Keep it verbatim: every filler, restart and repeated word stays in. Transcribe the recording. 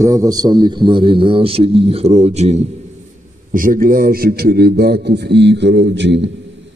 Prawa samych marynarzy i ich rodzin, żeglarzy czy rybaków i ich rodzin.